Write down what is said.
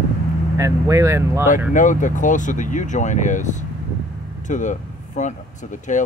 And way in lighter. But note the closer the U-joint is to the front, to the tail.